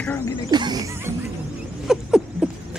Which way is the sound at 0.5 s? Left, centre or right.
Right.